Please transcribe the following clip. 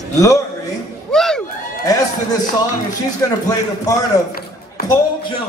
Lori asked for this song, and she's going to play the part of Paul Jones.